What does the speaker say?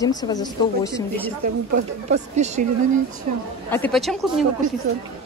Земцева за 180. Мы поспешили, но ничего. А ты почем клубнику купил?